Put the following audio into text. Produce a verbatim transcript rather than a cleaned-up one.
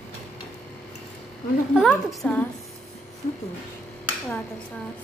A lot of sauce. Not too much. A lot of sauce.